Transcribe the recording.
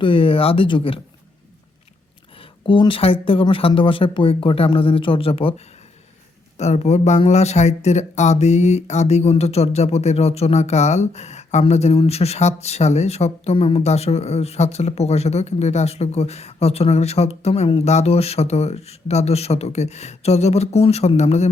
আদি যুগের। কোন সাহিত্যকর্ম সান্ধ্য ভাষায় প্রয়োগ ঘটে? আমরা জানি চর্যাপদ। তারপর বাংলা সাহিত্যের আদি গ্রন্থ চর্যাপদের রচনাকাল আমরা জানি 1907 সালে, সপ্তম এবং 7 সালে প্রকাশিত, কিন্তু এটা আসলে রচনাকাল সপ্তম এবং দ্বাদশ শতকে। চর্যাপদ কোন ছন্দে? আমরা জানি।